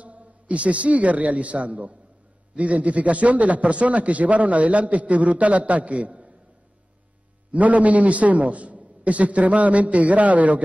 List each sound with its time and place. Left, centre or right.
0.0 s a man's voice: right
7.5 s a man's voice: right